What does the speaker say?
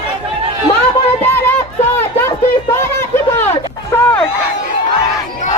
মা বোনেদের এক justice for RG Kar.